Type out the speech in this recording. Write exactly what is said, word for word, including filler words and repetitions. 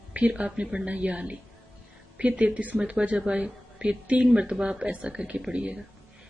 फिर आपने पढ़ना या अली। फिर तैतीस मरतबा जब आए, फिर तीन मरतबा आप ऐसा करके पढ़िएगा।